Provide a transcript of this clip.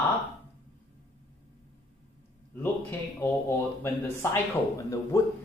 Looking or when the cycle and the wood.